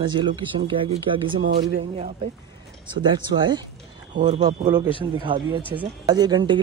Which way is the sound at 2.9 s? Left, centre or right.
Centre.